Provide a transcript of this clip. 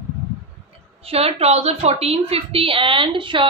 Shirt trouser 1450 and